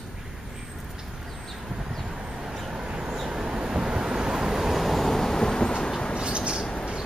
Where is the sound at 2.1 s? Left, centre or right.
Centre.